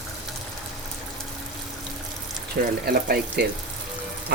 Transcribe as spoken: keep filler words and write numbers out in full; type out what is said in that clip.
చూడండి ఎలా పైకి తేలు.